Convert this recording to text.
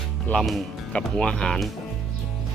ลำกับหัวอาหาร